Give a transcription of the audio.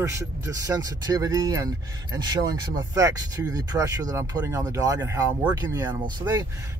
Desensitivity and showing some effects to the pressure that I'm putting on the dog and how I'm working the animal. So they